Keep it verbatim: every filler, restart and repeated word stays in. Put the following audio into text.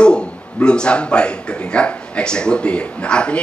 Belum, belum sampai ke tingkat eksekutif. Nah, artinya.